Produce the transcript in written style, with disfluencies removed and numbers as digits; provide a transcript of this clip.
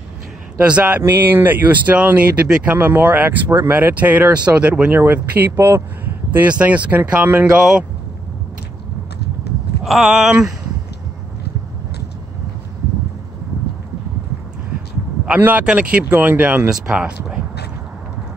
Does that mean that you still need to become a more expert meditator so that when you're with people, these things can come and go? I'm not going to keep going down this pathway.